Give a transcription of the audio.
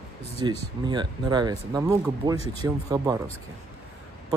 Здесь мне нравится намного больше, чем в Хабаровске.